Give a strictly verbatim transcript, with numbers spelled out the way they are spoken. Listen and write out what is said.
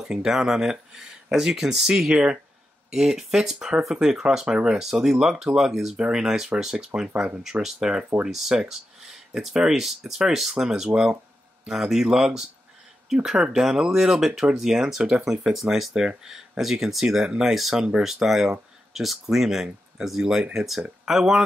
Looking down on it. As you can see here, it fits perfectly across my wrist. So the lug to lug is very nice for a six point five inch wrist there at forty-six. It's very, it's very slim as well. Uh, the lugs do curve down a little bit towards the end, so it definitely fits nice there. As you can see, that nice sunburst dial just gleaming as the light hits it. I wanted